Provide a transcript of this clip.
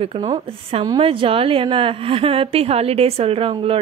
இருக்கணும். செம்ம ஜாலியான ஹாப்பி ஹாலிடே சொல்கிறேன் உங்களோட.